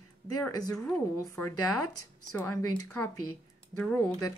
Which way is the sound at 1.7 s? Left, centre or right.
Left.